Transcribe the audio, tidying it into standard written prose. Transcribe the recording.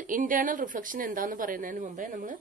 internal reflection എന്താന്ന് പറയുന്നതിന് മുമ്പേ നമ്മൾ